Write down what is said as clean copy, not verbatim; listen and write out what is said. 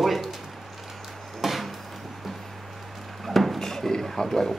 Okay, how do I open?